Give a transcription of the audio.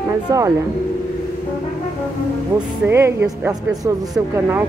Mas olha, você e as pessoas do seu canal